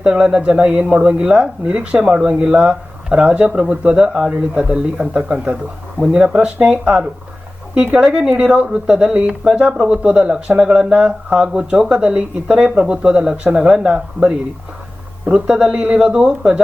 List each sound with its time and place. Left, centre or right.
0.0 s speech: centre